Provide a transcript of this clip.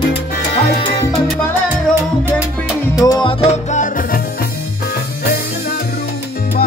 Ay, timbalero, te invito a tocar en la rumba.